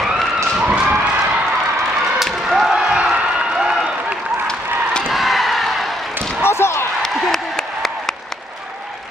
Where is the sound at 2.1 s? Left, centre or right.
Centre.